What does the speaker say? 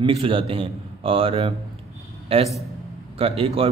Mix हो जाते हैं। और एस का एक।